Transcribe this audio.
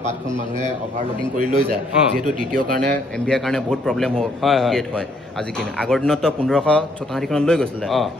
পাতখন মানুহে অভাৰলোডিং কৰি লৈ যায়, যিহেতু দ্বিতীয় কাৰণে MVIৰ কাৰণে বহুত প্ৰব্লেম ক্ৰিয়েট হয়। আজিকালি আগৰ দিনততো 1500 ছোটা হাতীখনত লৈ গৈছিলে।